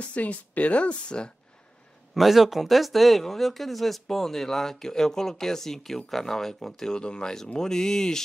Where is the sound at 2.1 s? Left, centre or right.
Centre.